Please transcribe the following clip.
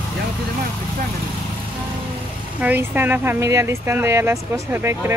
Ya no tiene más exámenes. Ahí están la familia listando ya las cosas, ve, creo.